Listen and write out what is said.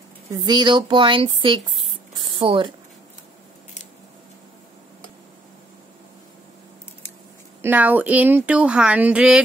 0.64. Now into 100.